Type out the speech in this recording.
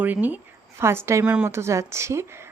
করিনি, ফার্স্ট টাইমের মতো যাচ্ছি।